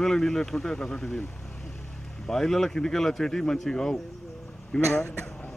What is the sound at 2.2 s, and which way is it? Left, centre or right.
Speech, centre.